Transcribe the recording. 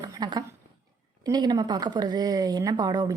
வணக்கம். இன்றைக்கி நம்ம பார்க்க போகிறது என்ன பாடம் அப்படின்னு.